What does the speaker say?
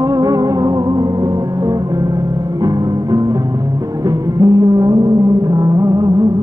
The only house.